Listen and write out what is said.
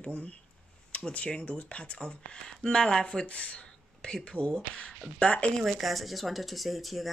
With sharing those parts of my life with people. But anyway, guys, I just wanted to say to you guys.